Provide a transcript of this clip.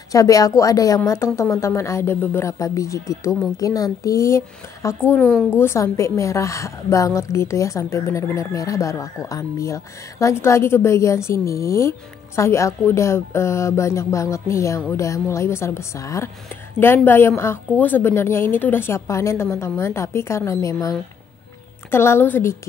Cabai aku ada yang matang teman-teman, ada beberapa biji gitu. Mungkin nanti aku nunggu sampai merah banget gitu ya, sampai benar-benar merah baru aku ambil. Lanjut lagi ke bagian sini. Sawi aku udah banyak banget nih yang udah mulai besar-besar. Dan bayam aku sebenarnya ini tuh udah siap panen teman-teman, tapi karena memang terlalu sedikit.